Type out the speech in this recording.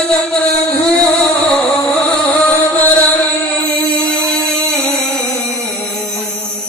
रघुवरं.